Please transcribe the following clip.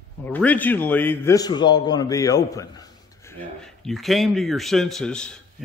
Originally, this was all going to be open. Yeah. You came to your senses.